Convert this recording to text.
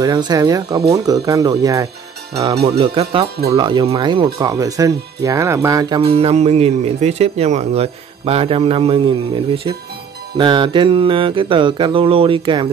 Đang xem nhé, có 4 cửa căn độ dài, một lượt cắt tóc, một lọ dầu máy, một cọ vệ sinh, giá là 350.000 miễn phí ship nha mọi người, 350.000 miễn phí ship. Là trên cái tờ catalog đi kèm.